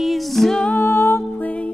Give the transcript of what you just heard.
Always.